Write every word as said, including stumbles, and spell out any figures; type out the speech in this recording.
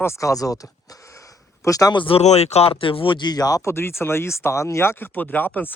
Розказувати. Почнемо з дверної карти водія. Подивіться на її стан, ніяких подряпин.